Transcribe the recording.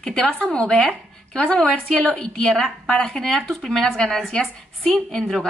Que te vas a mover, que vas a mover cielo y tierra para generar tus primeras ganancias sin endrogar.